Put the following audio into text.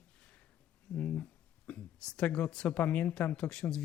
Z tego, co pamiętam, to ksiądz